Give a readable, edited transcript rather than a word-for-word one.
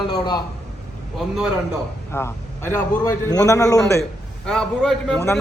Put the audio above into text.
അവിടെ ഒന്നോ രണ്ടോ. അതിന് അപൂർവമായിട്ട് മൂന്നെണ്ണം ഉണ്ട്. അപൂർവമായിട്ട്.